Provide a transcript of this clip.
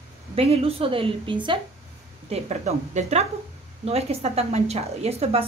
¿Ven el uso del pincel? Perdón, del trapo. No es que está tan manchado. Y esto es base.